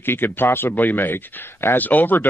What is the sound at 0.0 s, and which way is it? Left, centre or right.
Speech, left.